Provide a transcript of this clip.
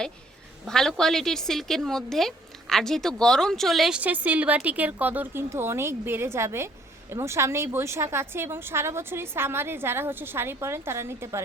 ভালো কোয়ালিটির সিল্কের মধ্যে। আর যেহেতু গরম চলে এসছে, সিল্ক বাটিকের কদর কিন্তু অনেক বেড়ে যাবে এবং সামনেই বৈশাখ আছে এবং সারা বছরই সামারে যারা হচ্ছে শাড়ি পরেন তারা নিতে পারেন।